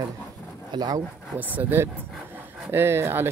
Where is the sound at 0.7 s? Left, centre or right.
Right.